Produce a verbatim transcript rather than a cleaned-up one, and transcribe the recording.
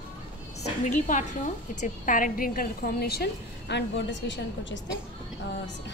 Middle పార్ట్లో it's a parrot green colour combination and borders విషయానికి వచ్చేస్తే.